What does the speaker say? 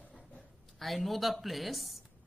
I know the place.